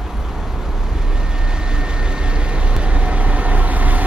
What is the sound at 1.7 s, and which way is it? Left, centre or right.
Vehicle, right.